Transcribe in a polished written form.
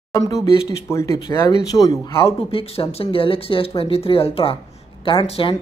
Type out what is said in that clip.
Welcome to Best Useful Tips. I will show you how to fix Samsung Galaxy S23 Ultra can't send.